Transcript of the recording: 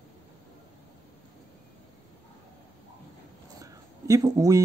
If we